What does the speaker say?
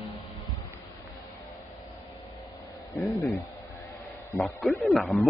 얘네들이 막걸리는 안